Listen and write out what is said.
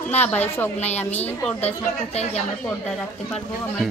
না ভাই, শখ নাই, আমি পর্দায় থাকতে চাই যে আমার পর্দায় রাখতে পারবো, আমার।